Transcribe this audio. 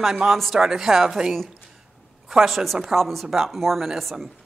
My mom started having questions and problems about Mormonism.